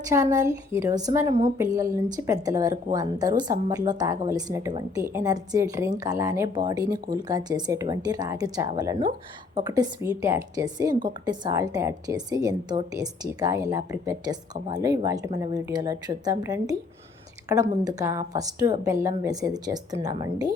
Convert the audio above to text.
Channel. ఈరోజు మనము పిల్లల నుంచి పెద్దల వరకు అందరూ సమ్మర్లో తాగవలసినటువంటి ఎనర్జీ డ్రింక్, అలానే బాడీని కూల్గా చేసేటువంటి రాగి జావలను ఒకటి స్వీట్ యాడ్ చేసి ఇంకొకటి సాల్ట్ యాడ్ చేసి ఎంతో టేస్టీగా ఎలా ప్రిపేర్ చేసుకోవాలో ఇవాళ మన వీడియోలో చూద్దాం రండి. ఇక్కడ ముందుగా ఫస్ట్ బెల్లం వేసేది చేస్తున్నామండి.